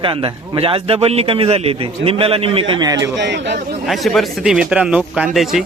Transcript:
कांदा म्हणजे आज डबलनी कमी झाले ते, निम्म्याला निम्मे कमी आले बघ. अशी परिस्थिती मित्रांनो कांद्याची.